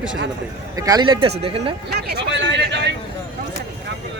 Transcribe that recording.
এসেছেন আপনি? কালি লাগতেছে দেখেন না।